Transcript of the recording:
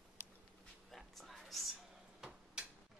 That's nice.